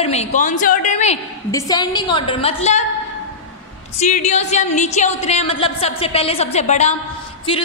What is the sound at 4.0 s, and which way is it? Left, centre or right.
A woman's voice, centre.